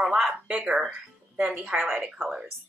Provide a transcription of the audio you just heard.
A lot bigger than the highlighted colors.